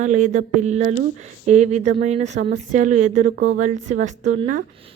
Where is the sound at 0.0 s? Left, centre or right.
Right.